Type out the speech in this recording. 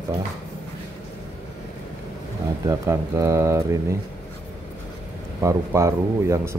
Ada kanker ini paru-paru yang.